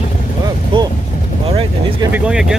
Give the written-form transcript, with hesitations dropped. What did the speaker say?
Wow, cool. All right, and he's going to be going against.